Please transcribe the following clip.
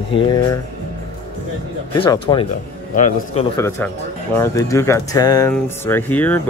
Here. These are all 20 though. All right, let's go look for the 10. All right, they do got 10s right here,